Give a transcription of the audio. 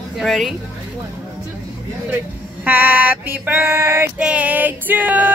Ready? 1, 2, 3. Happy birthday to